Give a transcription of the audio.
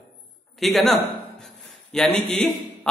ठीक है ना। यानी कि